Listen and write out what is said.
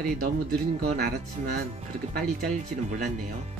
너무 느린 건 알았지만 그렇게 빨리 잘릴지는 몰랐네요.